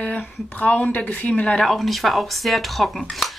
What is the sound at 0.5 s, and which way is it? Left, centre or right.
Speech, left.